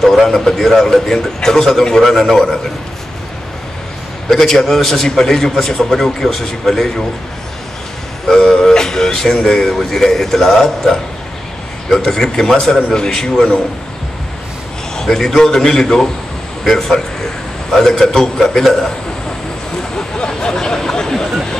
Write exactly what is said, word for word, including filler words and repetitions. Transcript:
ورانه په دې راغله، دین تر اوسه د ورانه نه وه راغلې، ځکه چې هغه سسي پلیجو پسې خبرې وکړي او سسي پلیجو د سند وزیر اطلاعات ته یو تقریب کې ما سره هم یو ځای شوي وه. نو د لیدو او د نه لیدو ډېر فرق دی، هغه د کتو قابله ده.